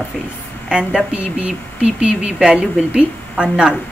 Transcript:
And the PPV value will be a null.